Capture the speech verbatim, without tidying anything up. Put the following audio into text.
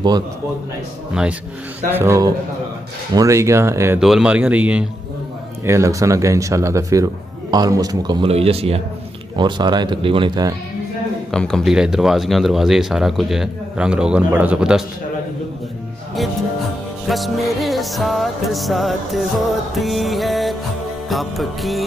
बहुत बहुत nice. Nice. सो हून रेही गया, दो अलमारियां रेही गेइयां, एह् लगसन अग्गें इंशाअल्लाह, ते फिर आलमोस्ट मुकम्मल होई जासी है। और सारा तकरीबन इत्थै कम्म कंप्लीट है, दरवाजियां दरवाजे सारा कुछ है, रंग रोगन बड़ा ज़बरदस्त। बस मेरे साथ साथ होती है आपकी।